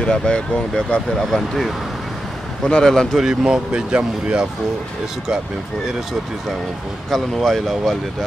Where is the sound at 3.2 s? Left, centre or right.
Centre.